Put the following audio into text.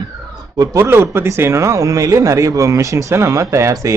ஒரு பொருளை உற்பத்தி செய்யணும்னா உண்மையிலேயே நிறைய மிஷின்ஸை நம்ம தயார் செய்ய.